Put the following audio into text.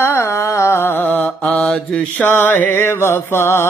आज शाह वफा।